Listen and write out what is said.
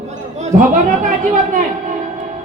घाबरणार तर अजिबात नाही.